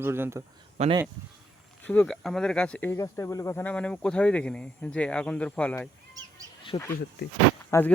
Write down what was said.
পর্যন্ত। মানে শুধু আমাদের গাছ, এই গাছটাই বলে কথা না, মানে আমি কোথাওই দেখিনি যে আকন্দের ফল হয়। সত্যি সত্যি আজকে।